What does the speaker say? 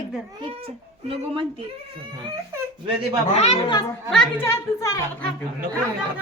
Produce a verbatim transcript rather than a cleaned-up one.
नको म्हणते. लय दे बाबा. बाकीच्या हात चारायला. नको.